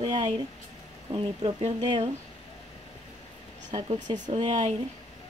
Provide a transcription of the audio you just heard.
De aire con mis propios dedos, saco exceso de aire.